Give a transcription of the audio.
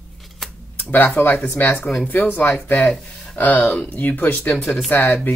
But I feel like this masculine feels like that you push them to the side.